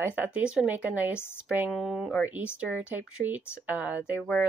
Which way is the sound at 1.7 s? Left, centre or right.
Centre.